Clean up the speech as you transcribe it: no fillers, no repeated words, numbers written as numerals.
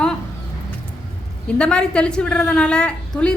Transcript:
இந்த மாதிரி தெளித்து விடுறதுனால துளிர்.